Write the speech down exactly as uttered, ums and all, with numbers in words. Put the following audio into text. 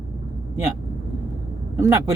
เนี่ย น้ำหนักไป